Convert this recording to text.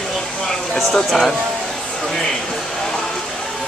It's still time.